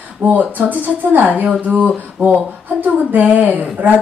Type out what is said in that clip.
뭐 전체 차트는 아니어도 뭐 한두 군데라도.